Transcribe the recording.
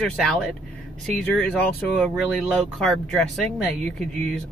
Salad. Caesar is also a really low carb dressing that you could use.